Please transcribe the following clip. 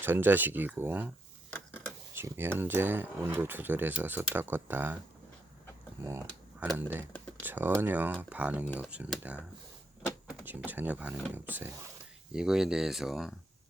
전자식이고 지금 현재 온도 조절해서 썼다 껐다 뭐 하는데 전혀 반응이 없습니다. 지금 전혀 반응이 없어요. 이거에 대해서.